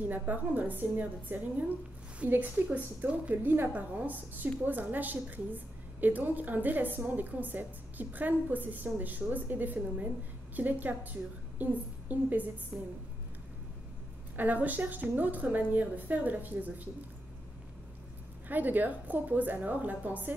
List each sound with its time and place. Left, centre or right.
0.0 s a woman's voice: right
12.7 s a woman's voice: centre
14.3 s a woman's voice: right
18.5 s a woman's voice: right